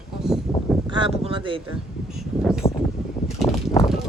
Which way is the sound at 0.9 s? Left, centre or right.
Centre.